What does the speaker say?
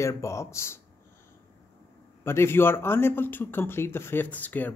Box. But if you are unable to complete the fifth square